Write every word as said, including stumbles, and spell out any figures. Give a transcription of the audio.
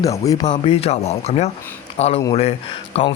ဝေဖန်ပေးကြပါဦးခင်ဗျာ။အားလုံးကိုလည်းကောင်း